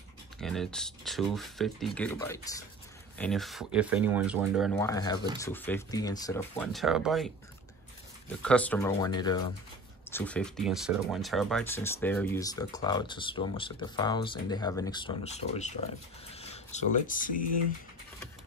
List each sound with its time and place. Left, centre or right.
0.4 s speech: centre
8.4 s speech: centre; by 17.3 s left